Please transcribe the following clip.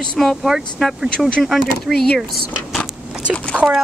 Small parts, not for children under 3 years. I took the car out.